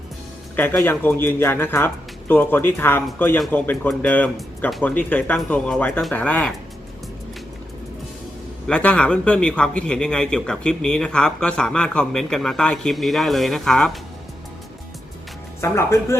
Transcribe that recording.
แกก็ยังคงยืนยันนะครับ ตัวคนที่ทำก็ยังคงเป็นคนเดิม กับคนที่เคยตั้งธงเอาไว้ตั้งแต่แรก และถ้าหากเพื่อนๆมีความคิดเห็นยังไงเกี่ยวกับคลิปนี้นะครับ ก็สามารถคอมเมนต์กันมาใต้คลิปนี้ได้เลยนะครับ สำหรับเพื่อนๆ